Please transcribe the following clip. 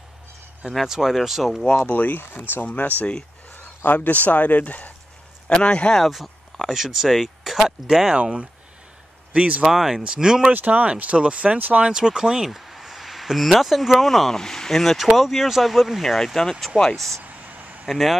And that's why they're so wobbly and so messy. I've decided, and I have, I should say, cut down these vines numerous times till the fence lines were clean. But nothing grown on them. In the 12 years I've lived in here, I've done it twice. And now